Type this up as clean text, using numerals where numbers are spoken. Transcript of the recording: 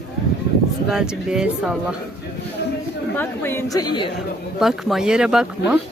Sibel'cim bir el salla. Bakmayınca iyi. Bakma, yere bakma.